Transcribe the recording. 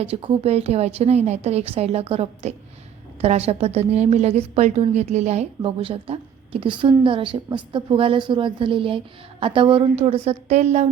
खूप वेळ ठेवायचे नाही, नाहीतर एक साईडला करपते. तर अशा पद्धतीने मी लगेच पलटून घेतलेले आहे. बघू शकता किती सुंदर असे मस्त फुगायला सुरुवात झालेली आहे. आता वरून थोडंसं तेल लावून.